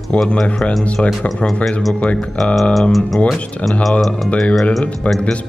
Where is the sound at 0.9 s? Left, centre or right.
Left.